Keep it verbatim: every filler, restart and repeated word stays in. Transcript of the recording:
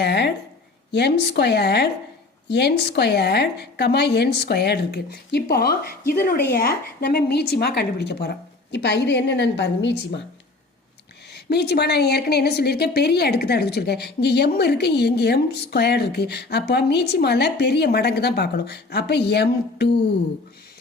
M square n square comma n square இருக்குது. இப்போ இதனுடைய நம்ம மீச்சிமா கண்டுபிடிக்க போகிறோம். இப்போ இது என்னென்னு பாருங்கள். மீச்சிமா மீச்சிமா நான் ஏற்கனவே என்ன சொல்லியிருக்கேன்? பெரிய அடுக்கு தான் அடுக்கு வச்சுருக்கேன். இங்கே எம் இருக்குது, இங்கே எம் ஸ்கொயர் இருக்குது. அப்போ மீச்சிமால பெரிய மடங்கு தான் பார்க்கணும். அப்போ எம் டூ.